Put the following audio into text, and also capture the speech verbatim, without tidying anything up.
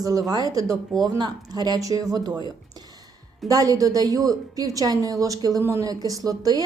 Заливаєте до повна гарячою водою. Далі додаю пів чайної ложки лимонної кислоти.